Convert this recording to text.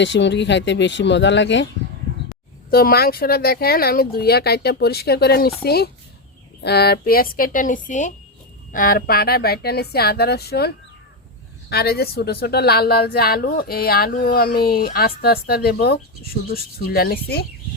দেশি মুরগি খাইতে বেশি মজা লাগে। তো মাংসটা দেখেন আমি ধুইয়া কাইটা পরিষ্কার করে নিছি, আর পেঁয়াজ কাইটা নিছি, আর পাড়া বাইটা নিছি, আদা রসুন, আর এই যে ছোটো ছোটো লাল লাল যে আলু, এই আলু আমি আস্তে আস্তে দেব, শুধু ছুলে নিছি।